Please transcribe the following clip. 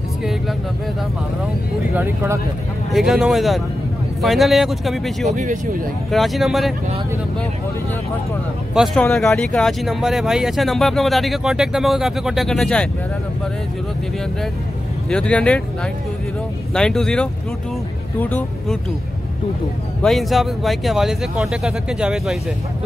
इसके 1,90,000 मांग रहा हूँ, पूरी गाड़ी कड़क है। 1,09,000 फाइनल है या कुछ कमी पेशी होगी? कमी पेशी हो जाएगी। कराची नंबर है? Karachi number, original first owner. First owner गाड़ी, कराची नंबर है भाई। अच्छा नंबर अपना बता दीजिए, कॉन्टैक्ट नंबर आपसे कॉन्टैक्ट करना चाहे। मेरा नंबर है 0300 0300 920 920 22 22 22 22। भाई इनसे आप इस बाइक के हवाले से कांटेक्ट कर सकते हैं जावेद भाई से।